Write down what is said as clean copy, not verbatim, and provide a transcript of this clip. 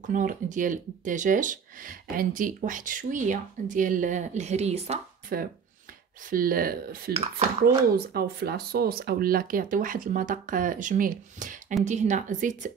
كنور ديال الدجاج، عندي واحد شوية ديال الهريسه في الروز أو في la sauce أو لا، كيعطي واحد المذاق جميل. عندي هنا زيت.